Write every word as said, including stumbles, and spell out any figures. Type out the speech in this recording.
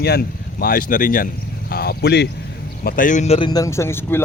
Yan, maayos na rin yan. Ah, puli, matayo na rin ng isang eskwela.